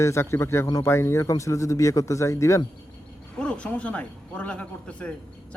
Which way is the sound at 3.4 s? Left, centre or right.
Centre.